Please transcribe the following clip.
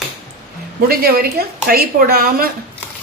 முடிஞ்ச வரைக்கும் கை போடாமல்.